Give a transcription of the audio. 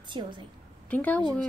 黐好食。點解會？